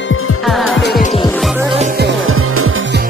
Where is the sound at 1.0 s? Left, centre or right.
Left.